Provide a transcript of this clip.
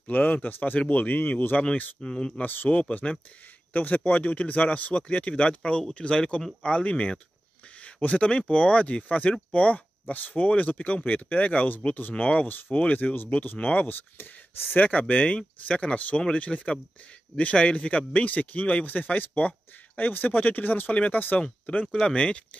Plantas, fazer bolinho, usar nas sopas, né? Então você pode utilizar a sua criatividade para utilizar ele como alimento. Você também pode fazer pó das folhas do picão preto. Pega os brotos novos, folhas e os brotos novos, seca bem, seca na sombra, deixa ele ficar bem sequinho, aí você faz pó. Aí você pode utilizar na sua alimentação, tranquilamente.